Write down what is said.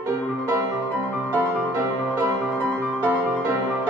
(no speech)